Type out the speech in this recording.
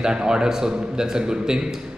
That order, so that's a good thing.